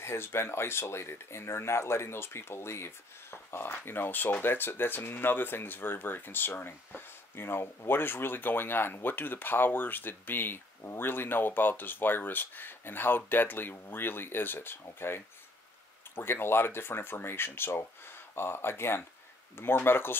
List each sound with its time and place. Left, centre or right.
0.0 s speech: left